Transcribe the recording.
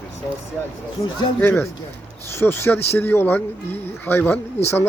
Sosyal. Evet. Sosyal bir köpek yani. Sosyal içeriği olan bir hayvan. İnsanlar.